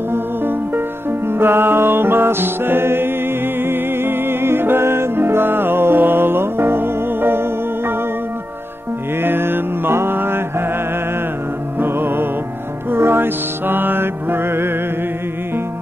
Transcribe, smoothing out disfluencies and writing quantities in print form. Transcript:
Thou must save, and thou alone. In my hand no price I bring.